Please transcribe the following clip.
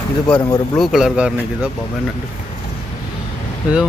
இது பாருங்க, ஒரு blue colour car நிற்குதா பவன். இது.